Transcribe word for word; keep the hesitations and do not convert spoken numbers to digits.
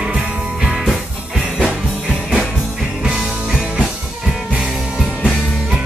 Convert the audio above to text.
(no speech)